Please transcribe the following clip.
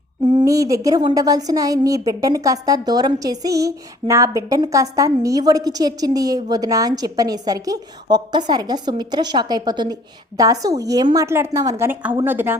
నీ దగ్గర ఉండవలసిన నీ బిడ్డను కాస్త దూరం చేసి నా బిడ్డను కాస్త నీ ఒడికి చేర్చింది వదినా అని చెప్పనేసరికి ఒక్కసారిగా సుమిత్ర షాక్ అయిపోతుంది. దాసు ఏం మాట్లాడుతున్నావు అనగానే, అవును వదిన.